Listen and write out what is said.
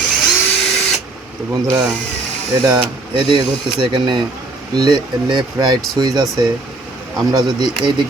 তো বন্ধুরা, এটা এদিকে ঘুরতেছে, এখানে left right switch আছে। আমরা যদি এইদিক।